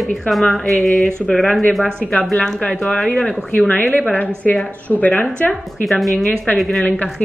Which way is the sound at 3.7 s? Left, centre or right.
Left.